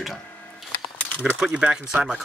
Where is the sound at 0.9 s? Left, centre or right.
Left.